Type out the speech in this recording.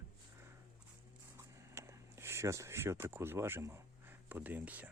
Зараз ще таку зважимо, подивимося.